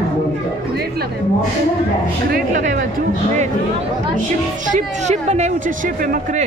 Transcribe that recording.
Crate લગાવ્યા, crate લગાવ્યા, જો crate. Ship, ship, ship બનાવ્યું છે, શિપ, એમાં ક્રેટ.